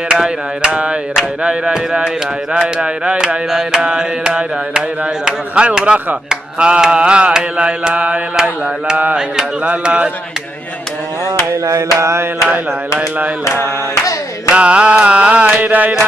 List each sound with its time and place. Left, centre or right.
0.1 s mantra: centre
9.7 s mantra: right
11.6 s a sound: right
14.5 s mantra: right